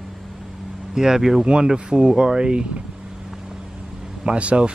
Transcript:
You have your wonderful RA, myself.